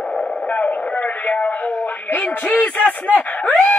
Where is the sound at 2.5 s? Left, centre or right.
Left.